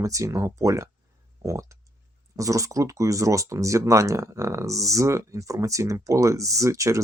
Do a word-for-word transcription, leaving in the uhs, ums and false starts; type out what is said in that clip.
Інформаційного поля. От. З розкруткою, з ростом, з'єднання з інформаційним полем з через.